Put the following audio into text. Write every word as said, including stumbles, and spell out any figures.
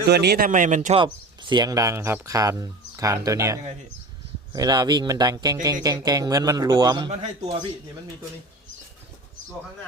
ตัวนี้ทำไมมันชอบเสียงดังครับคานคานตัวเนี้ย ยังไงพี่ เวลาวิ่งมันดังแก้งแก้งแก้งแก้งเหมือนมันหลวม มันให้ตัวพี่นี่มันมีตัวนี้ ตัวข้างหน้า